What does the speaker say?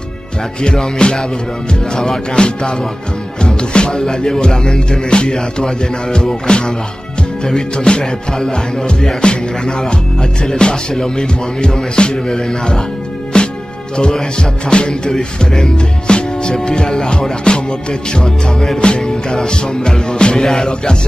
La quiero a mi lado, estaba cantado. En tu falda llevo la mente metida, toda llena de bocanada. Te he visto en tres espaldas en 2 días que en Granada. A este le pase lo mismo, a mí no me sirve de nada. Todo es exactamente diferente. Se piran las horas como techo hasta verte en cada sombra algo. Mira lo que hace.